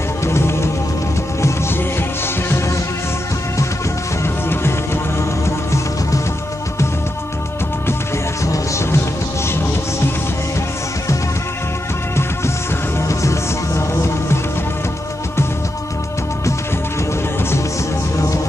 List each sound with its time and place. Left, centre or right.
0.2 s music: left
4.2 s music: left
8.5 s music: left
13.1 s music: left
18.1 s music: left